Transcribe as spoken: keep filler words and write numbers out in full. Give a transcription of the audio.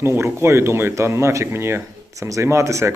Рукою, думаю, та нафіг мені цим займатися, як.